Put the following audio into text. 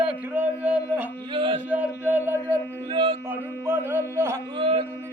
लेकरं येल, अशी अर्ध्या लागत पाडून पडल.